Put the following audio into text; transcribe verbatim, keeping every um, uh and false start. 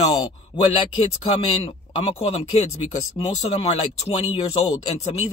Know, will let kids come in. I'm gonna call them kids because most of them are like twenty years old. And to me,